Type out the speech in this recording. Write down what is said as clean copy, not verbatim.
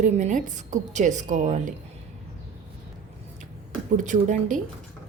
3 minutes cook చేసుకోవాలి. ఇప్పుడు చూడండి.